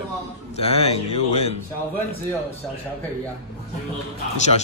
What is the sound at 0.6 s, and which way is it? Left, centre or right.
Speech, centre.